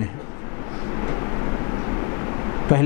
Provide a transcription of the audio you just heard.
हैं। पहले।